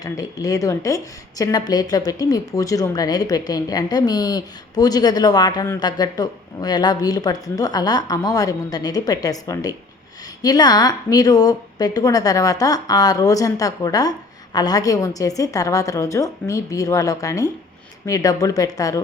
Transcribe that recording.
లేదు అంటే చిన్న ప్లేట్లో పెట్టి మీ పూజ రూమ్లో అనేది పెట్టేయండి. అంటే మీ పూజ గదిలో వాటను తగ్గట్టు ఎలా వీలు పడుతుందో అలా అమ్మవారి ముందు అనేది పెట్టేసుకోండి. ఇలా మీరు పెట్టుకున్న తర్వాత ఆ రోజంతా కూడా అలాగే ఉంచేసి తర్వాత రోజు మీ బీరువాలో కానీ మీ డబ్బులు పెడతారు.